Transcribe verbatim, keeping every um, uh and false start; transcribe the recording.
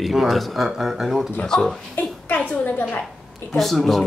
No, I I I know what to do. So 哎，盖住那个 light。不是不是。